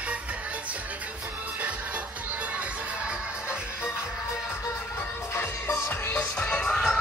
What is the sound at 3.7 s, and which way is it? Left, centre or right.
Music, left.